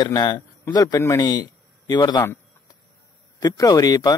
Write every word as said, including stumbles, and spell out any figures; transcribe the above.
ஏறின முதல் பெண்மணி இவர்தான். பிப்ரவரி.